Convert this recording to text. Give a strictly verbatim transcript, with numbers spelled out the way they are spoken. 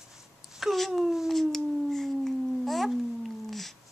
Coo.